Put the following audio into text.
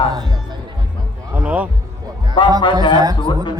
ฮัลโหล บั้งไฟแสน 01